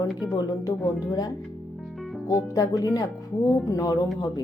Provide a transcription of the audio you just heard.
কারণ কি বলুন তো বন্ধুরা, কোপ্তাগুলি না খুব নরম হবে।